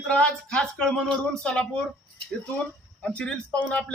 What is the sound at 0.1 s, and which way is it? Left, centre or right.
Speech, centre.